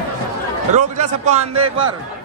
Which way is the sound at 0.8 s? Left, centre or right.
Centre.